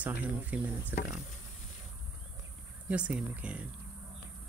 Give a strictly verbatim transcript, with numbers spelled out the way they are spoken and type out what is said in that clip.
Saw him a few minutes ago. You'll see him again.